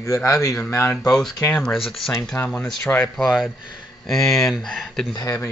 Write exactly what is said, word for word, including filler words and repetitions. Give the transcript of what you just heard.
Good. I've even mounted both cameras at the same time on this tripod and didn't have any.